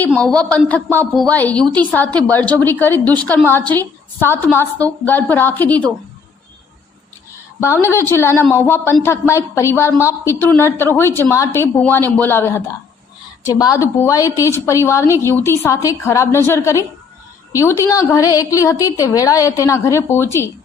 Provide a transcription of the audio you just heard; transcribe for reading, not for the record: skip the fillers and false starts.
મહુવા પંથકમાં ભુવાએ યુવતી સાથે બળજબરી કરી દુષ્કર્મ આચરી 7 માસનો ગર્ભ રાખી દીધો. ભાવનગર જિલ્લાના મહુવા પંથકમાં એક પરિવારમાં પિતૃનડતર હોય જે માટે ભુવાને બોલાવ્યા હતા, જે બાદ ભુવાએ તે જ પરિવારની એક યુવતી સાથે ખરાબ નજર કરી. યુવતીના ઘરે એકલી હતી તે વેળાએ તેના ઘરે પહોંચી.